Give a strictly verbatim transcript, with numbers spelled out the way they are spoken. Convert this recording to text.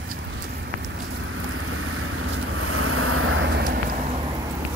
(no speech)